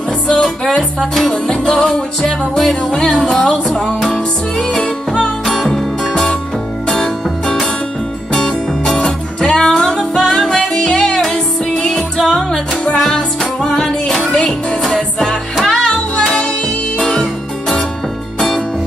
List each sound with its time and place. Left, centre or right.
0.3 s music: centre
14.3 s music: left
14.9 s music: centre